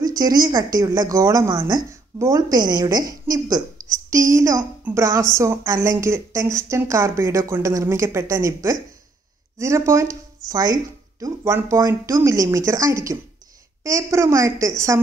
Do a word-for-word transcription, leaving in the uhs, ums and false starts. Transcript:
ഒരു ചെറിയ കട്ടിയുള്ള ഗോളമാണ് ബോൾ പേനയുടെ നിബ്ബ്. സ്റ്റീലോ ബ്രാസോ അല്ലെങ്കിൽ ടങ്സ്റ്റൺ കാർബൈഡോ കൊണ്ട് നിർമ്മിക്കപ്പെട്ട nib zero point five to one point two millimetre ആയിരിക്കും. പേപ്പറുമായിട്ട്.